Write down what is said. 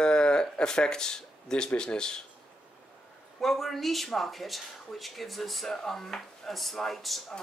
Affect this business? Well, we're a niche market, which gives us a slight